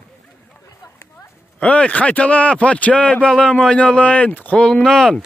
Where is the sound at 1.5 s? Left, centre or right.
Centre.